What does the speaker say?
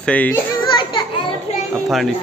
Face. This is like the airplane. Apparently.